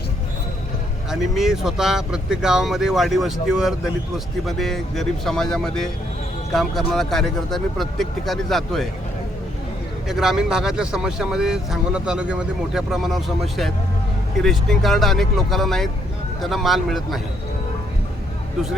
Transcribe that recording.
आणि मी स्वतः प्रत्येक गावामध्ये, वाडी वस्तीवर, दलित वस्तीमध्ये, गरीब समाजामध्ये काम करणारा कार्यकर्ता. मी प्रत्येक ठिकाणी जातो आहे. या ग्रामीण भागातल्या समस्यामध्ये सांगोला तालुक्यामध्ये मोठ्या प्रमाणावर समस्या आहेत की रेशनिंग कार्ड अनेक लोकांना नाहीत, त्यांना माल मिळत नाही. दुसरी